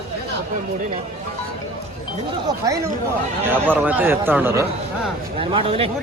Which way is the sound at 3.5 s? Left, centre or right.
Centre.